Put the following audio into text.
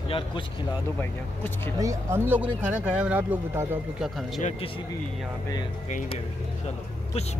यार कुछ खिला दो भाई, यार कुछ खिला। नहीं, हम लोगों ने खाना खाया, आप लोग बता दो आप लोग क्या खाना चाहोगे? किसी भी यहाँ पे कहीं भी चलो कुछ।